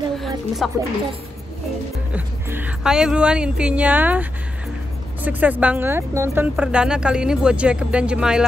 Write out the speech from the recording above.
Gemes aku tuh. Hai everyone, intinya sukses banget nonton perdana kali ini buat Jacob dan Jemaila.